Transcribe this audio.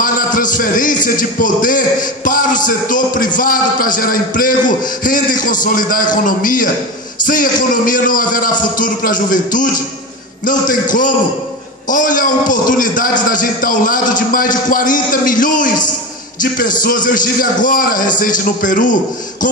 Na transferência de poder para o setor privado para gerar emprego, renda e consolidar a economia. Sem economia não haverá futuro para a juventude. Não tem como. Olha a oportunidade da gente estar ao lado de mais de 40 milhões de pessoas. Eu estive agora, recente, no Peru, com